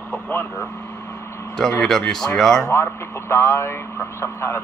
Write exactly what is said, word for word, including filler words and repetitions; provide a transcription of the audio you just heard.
But wonder W W C R. A lot of people die from some kind of